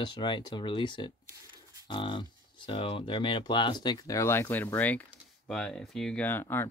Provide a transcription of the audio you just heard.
Just right to release it. So they're made of plastic, they're likely to break, but if you aren't